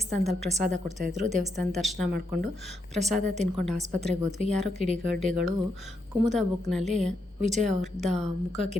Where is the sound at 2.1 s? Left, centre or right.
Right.